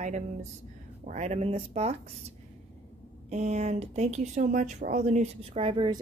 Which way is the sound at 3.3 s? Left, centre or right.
Right.